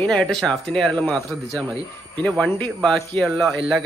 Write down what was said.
മെയിനായിട്ട് ഷാഫ്റ്റിന്റെ കാര്യങ്ങൾ മാത്രം ശ്രദ്ധിച്ചാൽ മതി. പിന്നെ വണ്ടി ബാക്കിയുള്ള എല്ലാ